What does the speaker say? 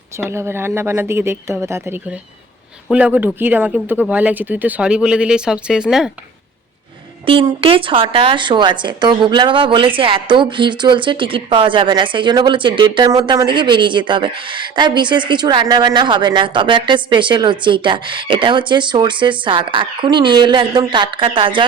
চলো এবার রান্না বান্নার দিকে দেখতে হবে তাড়াতাড়ি করে। বললে ওকে ঢুকিয়ে দে, আমার কিন্তু তোকে ভয় লাগছে, তুই তো সরি বলে দিলেই সব শেষ না। 3টে 6টা শো আছে, তো বুবলার বাবা বলেছে এত ভিড় চলছে টিকিট পাওয়া যাবে না, সেই জন্য বলেছে 1:30টার মধ্যে আমাদেরকে বেরিয়ে যেতে হবে। তাই বিশেষ কিছু রান্না বান্না হবে না, তবে একটা স্পেশাল হচ্ছে এটা হচ্ছে সর্ষের শাক। এক্ষুনি নিয়ে এলো একদম টাটকা তাজা।